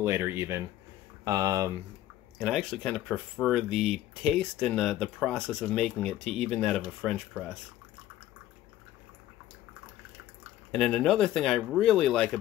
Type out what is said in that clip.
Later even. And I actually kind of prefer the taste and the process of making it to even that of a French press. And then another thing I really like